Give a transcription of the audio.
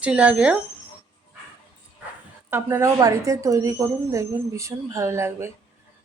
লাগে। আপনারাও বাড়িতে তৈরি করুন, দেখবেন ভীষণ ভালো লাগবে।